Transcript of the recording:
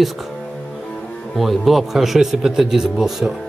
Диск. Ой, было бы хорошо, если бы это диск был все.